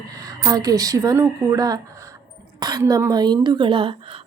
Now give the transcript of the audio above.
ಹಾಗೆ ಶಿವನು ಕೂಡ ನಮ್ಮ ಹಿಂದೂಗಳ.